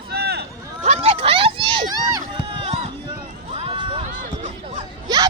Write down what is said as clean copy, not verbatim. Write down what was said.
반대 가야지! 야!